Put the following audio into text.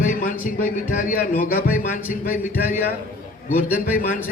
Mansinhbhai મીઠાવિયા, નોગાભાઈ Mansinhbhai મીઠાવિયા, Gordhanbhai Mansingh.